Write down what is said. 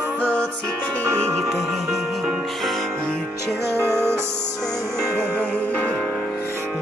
Thoughts you're keeping, you just say.